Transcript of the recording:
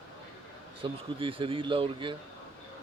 ಸಂಸ್ಕೃತಿ ಸರಿ ಇಲ್ಲ ಅವ್ರಿಗೆ.